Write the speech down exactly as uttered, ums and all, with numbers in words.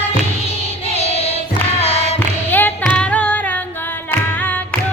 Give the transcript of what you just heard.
આવીને સાથે. એ તારો રંગ લાગ્યો.